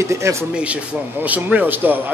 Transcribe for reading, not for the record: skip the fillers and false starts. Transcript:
Get the information from on some real stuff.